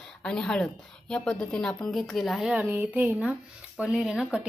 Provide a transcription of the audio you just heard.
आणि हळद या पद्धतीने आपण घेतलेलं आहे. आणि इथे ना पनीर आहे ना कटिंग.